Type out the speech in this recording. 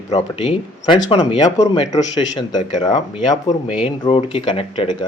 Property. Friends, మన Miyapur metro station దగ్గర Miyapur main రోడ్కి కనెక్టెడ్గా.